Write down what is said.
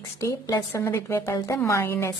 60 plus ఉన్నది ఇటువైపు వెళ్తే మైనస్.